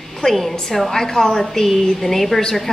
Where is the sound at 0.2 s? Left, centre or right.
Centre.